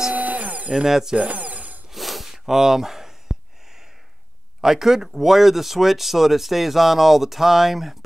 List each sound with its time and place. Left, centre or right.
0.1 s tools: right
0.8 s speech: centre
1.1 s tools: right
1.9 s a sound: centre
4.6 s speech: centre